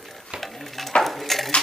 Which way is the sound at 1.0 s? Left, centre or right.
Centre.